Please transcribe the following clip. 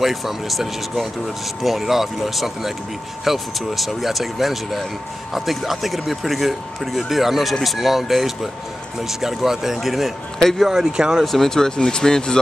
Away from it instead of just going through it, just blowing it off. You know, it's something that can be helpful to us. So we got to take advantage of that. And I think it'll be a pretty good deal. I know it's gonna be some long days, but you know, you just got to go out there and get it in. Have you already counted some interesting experiences?